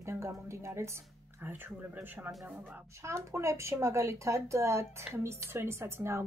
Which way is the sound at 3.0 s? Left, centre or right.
Right.